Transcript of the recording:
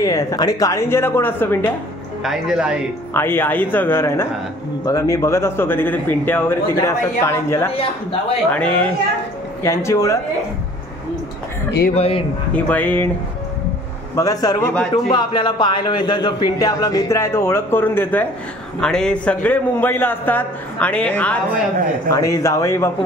आहे. आणि काळिंजेला कोण असतं पिंट्या? काळिंजेला आई. आई, आईचं घर आहे ना. हा. बघा, मी बघत असतो कधी कधी पिंट्या वगैरे तिकडे असतात काळिंजेला. आणि यांची ओळख? ही बहीण. ही बहीण. बघा, सर्व ही बाची. कुटुंब आपल्याला पाहायला मिळतं. जो पिंट्या आपला मित्र आहे तो ओळख करून देतोय. आणि सगळे मुंबईला असतात आणि आज हे जावई आमचे. आणि जावई बापू.